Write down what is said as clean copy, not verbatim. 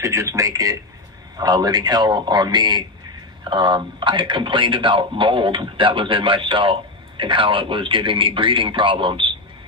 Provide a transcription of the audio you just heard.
To just make it living hell on me. I complained about mold that was in my cell and how it was giving me breathing problems.